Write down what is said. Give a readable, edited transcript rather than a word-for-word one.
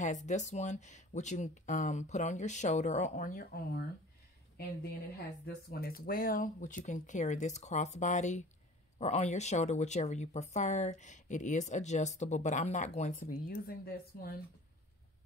Has this one, which you can put on your shoulder or on your arm. And then it has this one as well, which you can carry this crossbody or on your shoulder, whichever you prefer. It is adjustable, but I'm not going to be using this one.